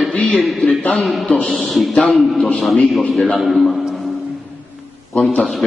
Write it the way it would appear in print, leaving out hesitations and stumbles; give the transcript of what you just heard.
Ti entre tantos y tantos amigos del alma. ¿Cuántas